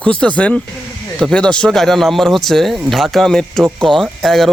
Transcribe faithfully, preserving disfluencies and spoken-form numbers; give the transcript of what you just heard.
খুঁজতেছেন। তো প্রিয় দর্শক, গাড়িটার নাম্বার হচ্ছে ঢাকা মেট্রো ক এগারো।